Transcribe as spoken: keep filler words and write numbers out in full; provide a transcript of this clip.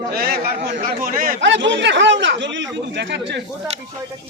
আরে বুমটা খারাপ না। দেখাচ্ছে। গোটা বিষয়টা।